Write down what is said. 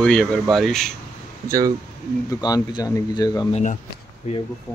हो रही है पर बारिश। चलो दुकान पे जाने की जगह मैं ना भैया को फ़ोन।